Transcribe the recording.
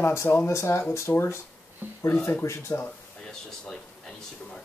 On selling this at? What stores? Where do you think we should sell it? I guess just like any supermarket.